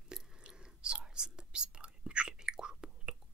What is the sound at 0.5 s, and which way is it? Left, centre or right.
Whispering, centre.